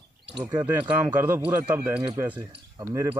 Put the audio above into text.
वो कहते हैं काम कर दो पूरा तब देंगे पैसे। अब मेरे पास।